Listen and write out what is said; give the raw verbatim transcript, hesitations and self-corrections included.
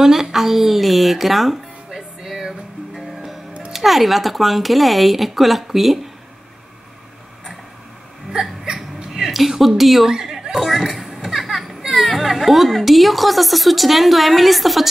Allegra. È arrivata qua anche lei, eccola qui. Oddio! Oddio, cosa sta succedendo? Emily sta facendo